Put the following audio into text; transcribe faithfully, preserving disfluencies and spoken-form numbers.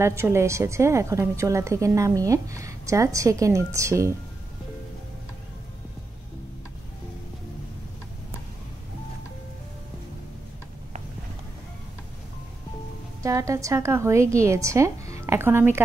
চলে এসেছে। এখন আমি চুলা থেকে নামিয়ে চা ছেঁকে নিচ্ছি। চাটা ছাঁকা হয়ে গিয়েছে। এখন আমি